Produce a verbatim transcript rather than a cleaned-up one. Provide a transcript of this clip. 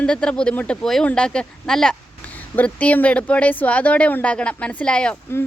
എന്തത്ര ബുദ്ധിമുട്ട്? പോയി ഉണ്ടാക്ക്. നല്ല വൃത്തിയും വെടുപ്പോടെ സ്വാദോടെ ഉണ്ടാക്കണം, മനസ്സിലായോ?